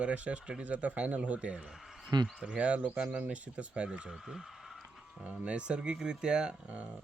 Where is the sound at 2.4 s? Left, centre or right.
Right.